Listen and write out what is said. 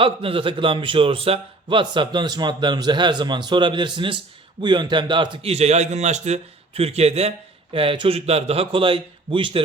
Aklınıza takılan bir şey olursa WhatsApp danışma hatlarımızı her zaman sorabilirsiniz. Bu yöntem de artık iyice yaygınlaştı Türkiye'de. Çocuklar daha kolay bu işleri